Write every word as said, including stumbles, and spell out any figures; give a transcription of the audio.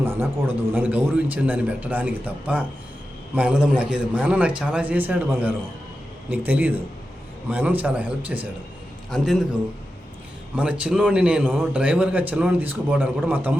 అనకూడదు, నన్ను గౌరవించండి అని పెట్టడానికి తప్ప మా అన్నదమ్ములు నాకేది. మా అన్న నాకు చాలా చేశాడు బంగారం, నీకు తెలియదు. మా అన్న చాలా హెల్ప్ చేశాడు. అంతెందుకు, మన చిన్నోడిని నేను డ్రైవర్గా చిన్నోడిని తీసుకుపోవడానికి కూడా మా తమ్ముడు.